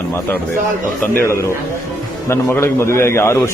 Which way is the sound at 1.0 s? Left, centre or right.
Left.